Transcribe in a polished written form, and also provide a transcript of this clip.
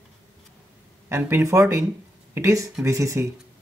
And pin 14, it is VCC.